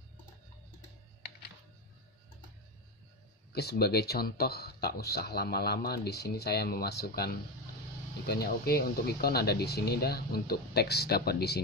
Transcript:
Oke, sebagai contoh tak usah lama-lama, di sini saya memasukkan ikonnya. Oke, untuk ikon ada di sini dah, untuk teks dapat di sini.